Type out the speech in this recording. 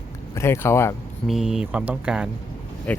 ประเทศเขาอ่ะมีความต้องการเอก